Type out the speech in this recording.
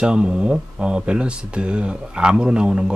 2.5 balanced arm으로 나오는 거.